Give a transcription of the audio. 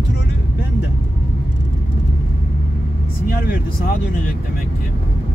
Kontrolü bende. Sinyal verdi, sağa dönecek demek ki.